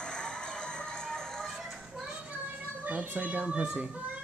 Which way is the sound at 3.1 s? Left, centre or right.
Right.